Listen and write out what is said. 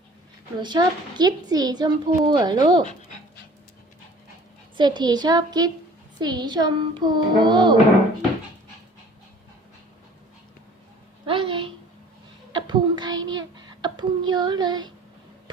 หนูชอบกิฟสีชมพูเหรอลูก เศรษฐีชอบกิฟสีชมพู ว่าไงอพุงใครเนี่ยอพุงเยอะเลย